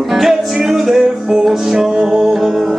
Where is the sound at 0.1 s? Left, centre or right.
Centre.